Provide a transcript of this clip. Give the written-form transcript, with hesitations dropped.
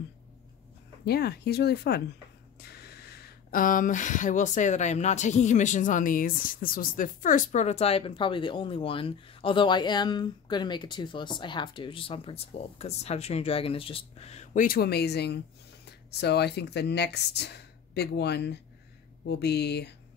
Yeah, he's really fun. I will say that I am not taking commissions on these. This was the first prototype and probably the only one. Although I am going to make a Toothless. I have to, just on principle, because How to Train Your Dragon is just way too amazing. So I think the next big one will be